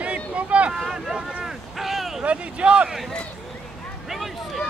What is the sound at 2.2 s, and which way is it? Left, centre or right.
Speech, right.